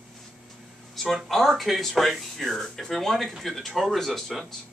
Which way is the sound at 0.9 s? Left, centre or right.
Centre.